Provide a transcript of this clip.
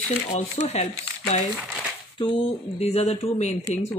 Also helps by two, these are the two main things.